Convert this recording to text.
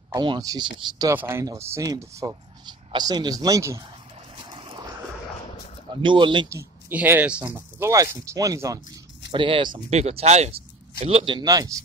I want to see some stuff I ain't never seen before. I seen this Lincoln, a newer Lincoln. It had some, it looked like some 20s on it, but it had some bigger tires. It looked nice.